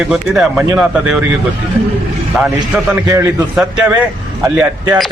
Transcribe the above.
ಗೊತ್ತಿದೆ, ಆ ಮಂಜುನಾಥ ದೇವರಿಗೆ ಗೊತ್ತಿದೆ. ನಾನು ಇಷ್ಟ ತನಕ ಹೇಳಿದ್ದು ಸತ್ಯವೇ. ಅಲ್ಲಿ ಅತ್ಯಾಚಾರ.